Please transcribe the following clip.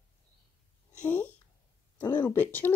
Hey? A little bit chilly.